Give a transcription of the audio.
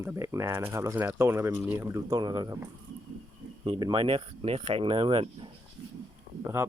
ตะแบกนานะครับ ลักษณะต้นก็เป็นแบบนี้ครับดูต้นกันก่อนครับ นี่เป็นไม้เนื้อแข็งนะเพื่อน นะครับ